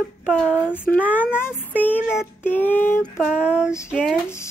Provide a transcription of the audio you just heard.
Dimples, Nana see the dimples. Yes.